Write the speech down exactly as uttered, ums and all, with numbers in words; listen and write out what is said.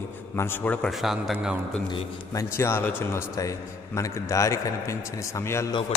మనసు కూడా ప్రశాంతంగా ఉంటుంది, మంచి ఆలోచనలు వస్తాయి. మనకి దారి కనిపించని సమయాల్లో కూడా.